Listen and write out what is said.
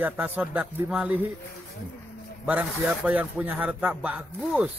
Yatasaddaq bimalihi. Barang siapa yang punya harta bagus.